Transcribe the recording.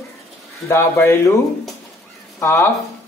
The value of